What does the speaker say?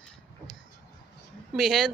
Mi gente.